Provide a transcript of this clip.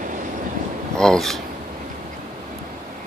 Pause.